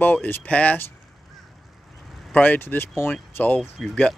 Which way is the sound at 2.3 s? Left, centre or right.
Left.